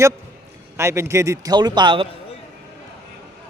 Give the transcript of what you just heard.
ครับ ให้เป็นเครดิตเขาหรือเปล่าครับ